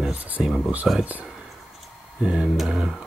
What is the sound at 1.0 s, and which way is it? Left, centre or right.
Speech, right.